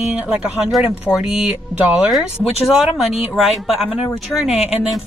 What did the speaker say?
Like $140, which is a lot of money, right? But I'm gonna return it, and then